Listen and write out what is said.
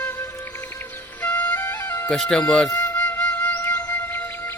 Customer.